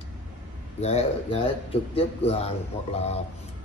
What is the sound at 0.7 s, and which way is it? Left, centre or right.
Speech, left.